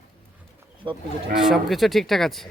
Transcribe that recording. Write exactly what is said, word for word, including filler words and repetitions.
সব কিছু ঠিক। সব কিছু ঠিকঠাক আছে।